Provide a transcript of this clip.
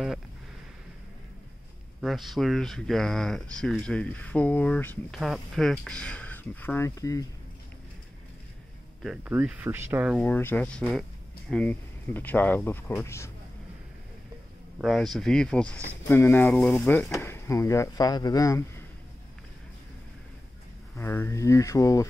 Wrestlers, we got Series 84, some top picks, some Frankie. Got Greef for Star Wars, that's it. And the Child, of course. Rise of Evil's thinning out a little bit. Only got 5 of them. Our usual.